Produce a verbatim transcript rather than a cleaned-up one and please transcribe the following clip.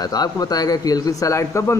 तो आपको बताया गया कि एल्किल सैलाइड कब बन।